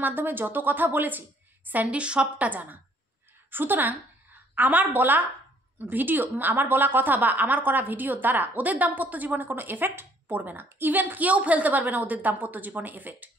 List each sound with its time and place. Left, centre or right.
0.0 s a woman's voice: right